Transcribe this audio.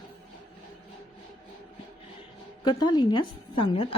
कथा लिहिण्यास सांगण्यात.